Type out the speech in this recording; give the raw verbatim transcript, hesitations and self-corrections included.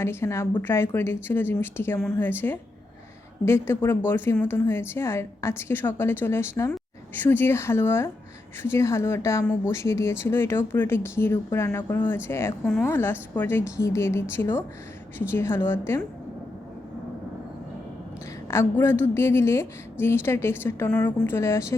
আর এখানে আব্বু ট্রাই করে দেখছিলো যে মিষ্টি কেমন হয়েছে, দেখতে পুরো বরফির মতন হয়েছে। আর আজকে সকালে চলে আসলাম সুজির হালুয়া। সুজির হালুয়াটা আম্মু বসিয়ে দিয়েছিল, এটাও পুরোটা ঘিয়ের উপর রান্না করা হয়েছে। এখনও লাস্ট পর্যায়ে ঘি দিয়ে দিচ্ছিল সুজির হালুয়াতে। আর গুঁড়া দুধ দিয়ে দিলে জিনিসটার টেক্সচারটা অন্যরকম চলে আসে।